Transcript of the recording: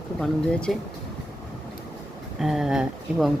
খুব আনন্দ হয়েছে। এবং।